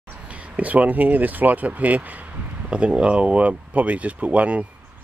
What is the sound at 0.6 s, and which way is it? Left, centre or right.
Speech, right.